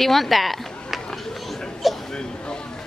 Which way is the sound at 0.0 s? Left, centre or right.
Centre.